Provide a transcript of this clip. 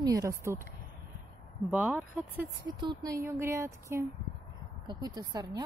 Растут бархатцы, цветут на ее грядке. Какой-то сорняк.